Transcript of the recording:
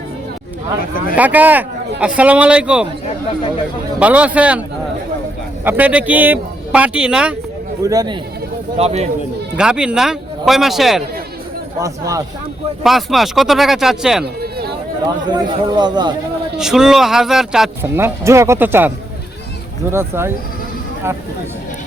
কাকা আসসালামু আলাইকুম, ভালো আছেন? আপনি এটা কি পার্টি না গাভিন না? কয় মাসের? 5 মাস। 5 মাস। কত টাকা চাচ্ছেন? 16,000। 16,000 চাচ্ছেন না? জোড়া কত চান? জোড়া চাই 38।